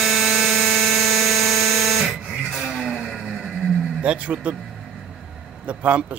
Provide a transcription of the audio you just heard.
That's with the pump.